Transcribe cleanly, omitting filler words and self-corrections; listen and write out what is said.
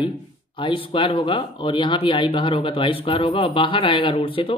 आई square होगा और यहाँ भी आई बाहर होगा तो आई स्क्वायर होगा और बाहर आएगा रूट से तो।